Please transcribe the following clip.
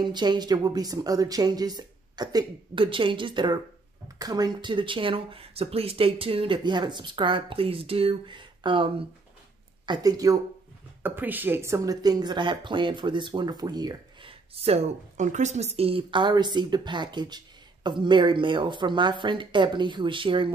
Change. There will be some other changes, I think good changes that are coming to the channel. So please stay tuned. If you haven't subscribed, please do. I think you'll appreciate some of the things that I have planned for this wonderful year. So on Christmas Eve, I received a package of Merry Mail from my friend Ebony, who is sharing